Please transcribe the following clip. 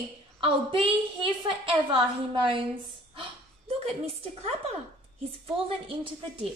I'll be here forever, he moans. Look at Mr. Clapper. He's fallen into the ditch.